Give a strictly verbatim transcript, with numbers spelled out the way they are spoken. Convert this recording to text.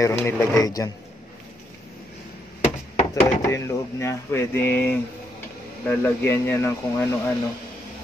Meron nilagay dyan. Ito, ito yung loob niya. Pwedeng lalagyan niya ng kung ano-ano.